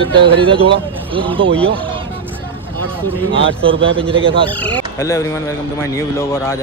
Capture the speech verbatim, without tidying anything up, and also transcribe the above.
कितने खरीदा जोड़ा? तो तुम तो वही हो, आठ सौ रुपये पिंजरे के साथ। Hello everyone, welcome to my new vlog. और आज।